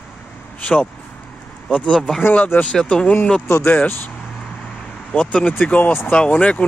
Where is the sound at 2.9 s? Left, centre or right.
Left.